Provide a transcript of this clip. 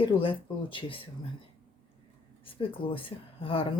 Рулет получився в мене. Спеклося гарно.